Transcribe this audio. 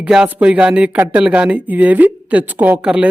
Gas పొయ్యి కానీ కట్టెలు కానీ ఇవేవి తెచ్చుకోకర్లేదు.